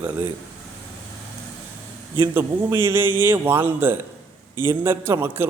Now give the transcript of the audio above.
இந்த பூமியிலேயே வாழ்ந்த எண்ணற்ற மக்கள்.